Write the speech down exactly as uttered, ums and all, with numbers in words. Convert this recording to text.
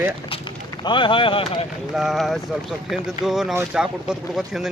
Hi hi hi hi. ಎಲ್ಲ ಸ್ವಲ್ಪ ಸ್ವಲ್ಪ ಹಿಂದಿದ್ದು ನಾವು ಚಾ ಕುಡ್ಕೋತ ಕುಡ್ಕೋತ ಹಿಂದೆ.